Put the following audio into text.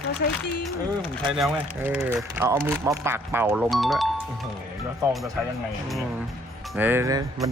เราใช้จริง เออผมใช้แล้วไง เออเอามือมาปากเป่าลมด้วย โอ้โหแล้วซองจะใช้ยังไง อืมเนี่ยมัน